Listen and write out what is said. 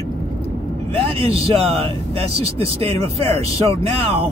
That's just the state of affairs. So now